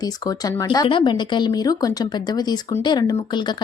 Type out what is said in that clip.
తీసుకోవచ్చు అనమాట. ఇక్కడ బెండకాయలు మీరు కొంచెం పెద్దవి తీసుకుంటే రెండు ముక్కలుగా.